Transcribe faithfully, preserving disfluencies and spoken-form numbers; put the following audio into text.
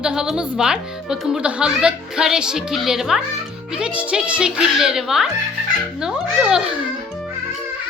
Burada halımız var. Bakın burada halıda kare şekilleri var. Bir de çiçek şekilleri var. Ne oldu?